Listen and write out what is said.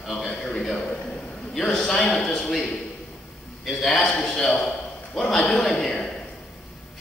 Okay, here we go. Your assignment this week is to ask yourself, what am I doing here?